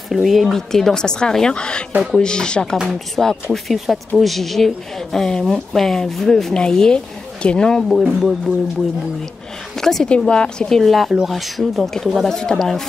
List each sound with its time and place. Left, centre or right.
0.1 s a woman's voice: centre
3.2 s a woman's voice: centre
7.9 s speech: centre
9.8 s a sound: centre
10.0 s speech: centre
10.7 s a woman's voice: centre